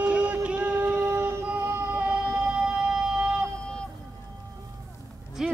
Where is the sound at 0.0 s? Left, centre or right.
Right.